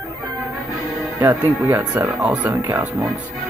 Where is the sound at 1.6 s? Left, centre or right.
Right.